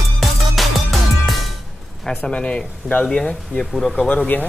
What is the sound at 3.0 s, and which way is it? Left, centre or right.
Speech, centre.